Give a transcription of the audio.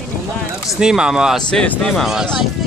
Snimam vas, snimam vas.